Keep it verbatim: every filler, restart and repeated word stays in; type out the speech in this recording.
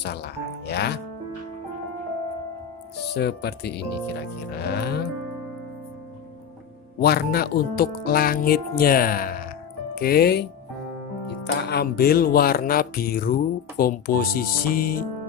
Salah ya. Seperti ini kira-kira warna untuk langitnya. Oke, kita ambil warna biru komposisi.